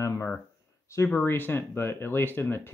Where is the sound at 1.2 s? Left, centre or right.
Left.